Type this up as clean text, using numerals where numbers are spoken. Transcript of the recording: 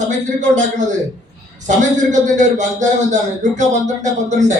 സമയച്ചുരുക്കം ഉണ്ടാക്കുന്നത്? സമയച്ചുരുക്കത്തിന്റെ ഒരു വാഗ്ദാനം എന്താണ്? ലൂക്ക 12:12.